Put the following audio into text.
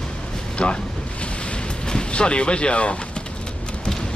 来，蒜梨有欲食无？